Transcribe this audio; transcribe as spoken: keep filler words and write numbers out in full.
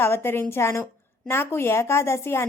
అవతరించాను. నాకు ఏకాదశి.